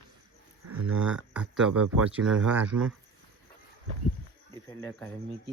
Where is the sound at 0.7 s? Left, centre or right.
Right.